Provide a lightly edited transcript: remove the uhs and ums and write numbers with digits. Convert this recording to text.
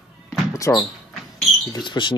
What's wrong? He keeps pushing.